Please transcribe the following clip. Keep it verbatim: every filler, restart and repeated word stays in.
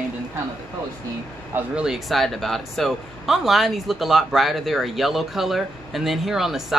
And kind of the color scheme, I was really excited about it. So online these look a lot brighter. They're a yellow color, and then here on the side